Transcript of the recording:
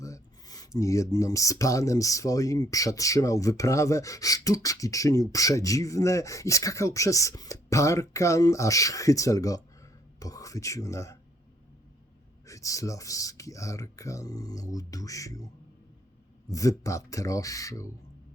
Niejedną z panem swoim przetrzymał wyprawę, sztuczki czynił przedziwne i skakał przez parkan, aż hycel go pochwycił na hyclowski arkan, udusił, wypatroszył.